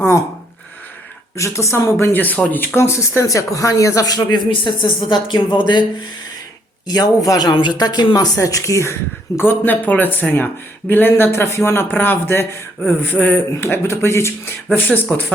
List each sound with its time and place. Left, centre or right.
1.4 s speech: left
2.1 s speech: left
2.7 s speech: left
6.8 s speech: left
8.4 s speech: left
13.5 s speech: left
14.8 s speech: left